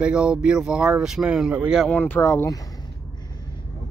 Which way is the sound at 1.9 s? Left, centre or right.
Left.